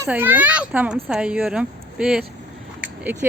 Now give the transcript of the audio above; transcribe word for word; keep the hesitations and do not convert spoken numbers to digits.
Sayayım. Tamam, sayıyorum. Bir, iki.